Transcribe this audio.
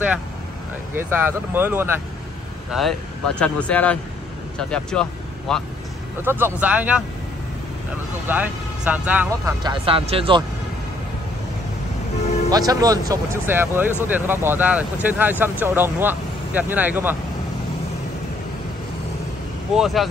Xe. Đấy, ghế da rất mới luôn này. Đấy, và trần của xe đây, trần đẹp chưa? Đúng không ạ? Nó rất rộng rãi nhá. Đấy, nó rộng rãi, sàn giang lót thảm trải sàn trên rồi. Quá chất luôn cho một chiếc xe với số tiền các bác bỏ ra là có trên 200 triệu đồng đúng không ạ? Đẹp như này cơ mà. Mua xe.